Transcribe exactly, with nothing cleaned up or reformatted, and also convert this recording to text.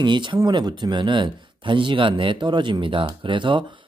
이 창문에 붙으면은 단시간 내에 떨어집니다. 그래서